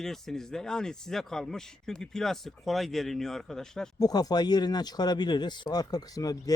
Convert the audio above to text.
Bilirsiniz de. Yani size kalmış. Çünkü plastik kolay deliniyor arkadaşlar. Bu kafayı yerinden çıkarabiliriz. Arka kısmına bir